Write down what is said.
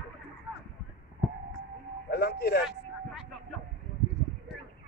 Well done, Kaden.